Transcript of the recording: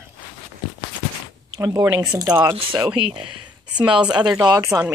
I'm boarding some dogs, so he smells other dogs on me.